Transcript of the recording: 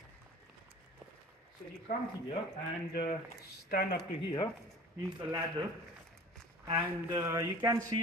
So you come here and stand up to here, use the ladder, and you can see.